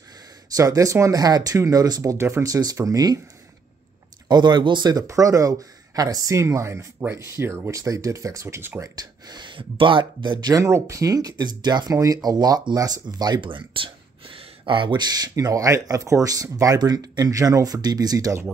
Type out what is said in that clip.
So this one had two noticeable differences for me. Although I will say the Proto had a seam line right here, which they did fix, which is great. But the general pink is definitely a lot less vibrant, which, you know, I, of course, vibrant in general for DBZ does work.